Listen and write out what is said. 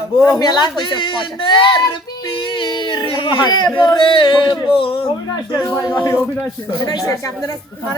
মেলা হইছে। বহুদিনের পীড়িত রে বন্ধু। অভিনয় শেষ ভাই, ভাই অভিনয় শেষ। শেষ আপনারা।